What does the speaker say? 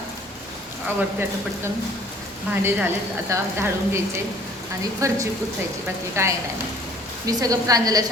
आवडते आता पटकन. भांडे झालेत, आता झाडून घ्यायचे आणि फरची पुसायची, बाकी काय नाही. मी सगळं प्रांजला.